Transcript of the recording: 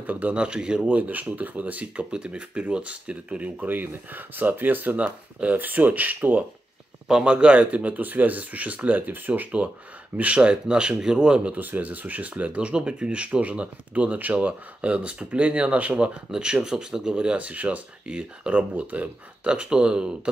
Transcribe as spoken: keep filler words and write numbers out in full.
Когда наши герои начнут их выносить копытами вперед с территории Украины. Соответственно, все, что помогает им эту связь осуществлять, и все, что мешает нашим героям эту связь осуществлять, должно быть уничтожено до начала наступления нашего, над чем, собственно говоря, сейчас и работаем. Так что...